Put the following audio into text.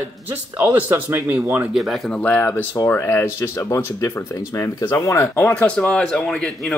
Just all this stuff's making me want to get back in the lab as far as just a bunch of different things, man, because I want to customize. I want to get,